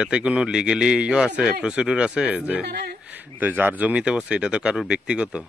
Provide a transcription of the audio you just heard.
এতে কোনো লিগেলি ইয়ে আছে, প্রসিডিউর আছে যে তো যার জমিতে বসে এটা তো কারোর ব্যক্তিগত।